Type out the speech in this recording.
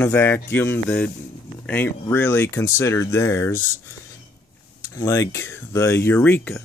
A vacuum that ain't really considered theirs, like the Eureka.